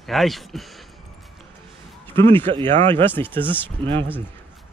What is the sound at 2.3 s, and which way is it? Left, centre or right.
Speech, right.